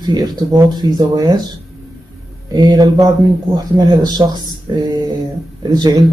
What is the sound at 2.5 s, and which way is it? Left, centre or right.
Speech, centre.